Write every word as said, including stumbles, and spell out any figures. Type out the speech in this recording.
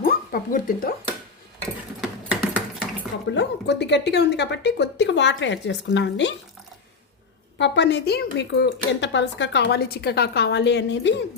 పప్పు గుత్తితో పప్పులో కొద్ది గట్టిగా ఉంది కాబట్టి కొద్దిగా వాటర్ యాడ్ చేసుకున్నామండి. పప్పు అనేది మీకు ఎంత పలుసగా కావాలి, చిక్కగా కావాలి అనేది.